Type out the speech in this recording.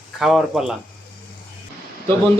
খাওয়ার পালা। তো বন্ধু।